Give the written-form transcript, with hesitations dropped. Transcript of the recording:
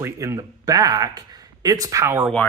In the back, its power wire.